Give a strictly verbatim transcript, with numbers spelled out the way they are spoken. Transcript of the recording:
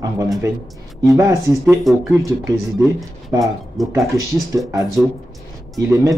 À Ngonamvegne. Il va assister au culte présidé par le catéchiste Adzo. Il aimait.